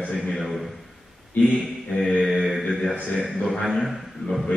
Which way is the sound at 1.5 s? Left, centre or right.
Centre.